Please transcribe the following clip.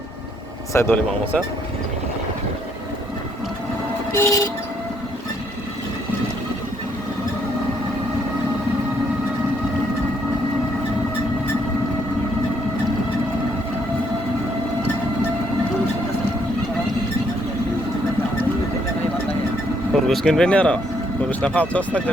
সাইদুল ইমাম আছে। খরগোশ কিনবেন আর খরগোশ না ফালতু।